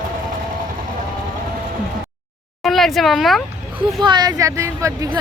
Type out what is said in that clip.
কেমন লাগছে মাম্মা? খুব ভালো লাগছে, এতদিন পর দীঘা।